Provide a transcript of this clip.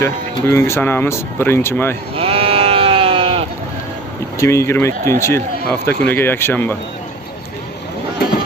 Bugungi sanamiz 1 may 2022-yil, hafta kuniga yakshanba.